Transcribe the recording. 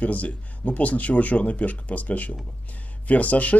ферзей. Ну, после чего черная пешка проскочила бы. Ферзь а6.